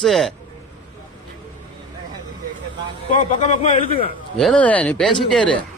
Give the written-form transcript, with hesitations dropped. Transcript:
பக்கம் பக்கமா எழுதுங்க. எழுது, நீ பேசிட்டே இரு.